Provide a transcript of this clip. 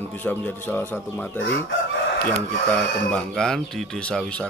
Bisa menjadi salah satu materi yang kita kembangkan di desa wisata.